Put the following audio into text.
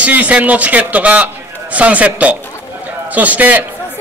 戦のチケットが3セット、そして。